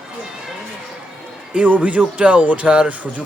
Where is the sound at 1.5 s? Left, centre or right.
Right.